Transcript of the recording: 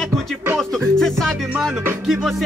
De posto. Cê sabe, mano, que você